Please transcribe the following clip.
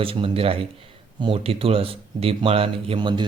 मंदिर आहे. मोठी तुळस, दीपमाळाने हे मंदिर.